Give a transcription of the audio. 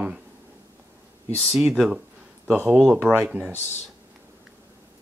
You see the whole of brightness.